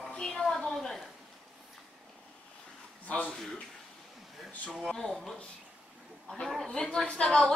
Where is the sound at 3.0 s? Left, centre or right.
Left.